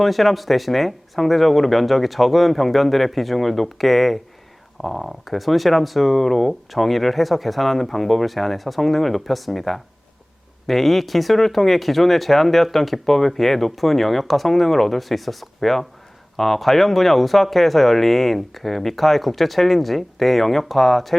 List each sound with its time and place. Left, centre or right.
0.0 s speech: centre